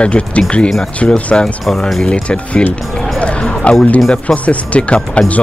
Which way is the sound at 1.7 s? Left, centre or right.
Centre.